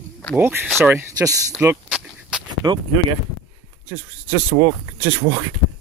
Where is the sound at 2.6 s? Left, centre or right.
Right.